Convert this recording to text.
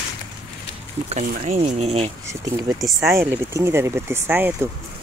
Bukan main ini, setinggi betis saya, lebih tinggi dari betis saya tuh.